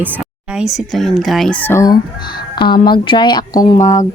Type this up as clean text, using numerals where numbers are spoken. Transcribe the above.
Guys, ito yun guys. So, mag-try akong mag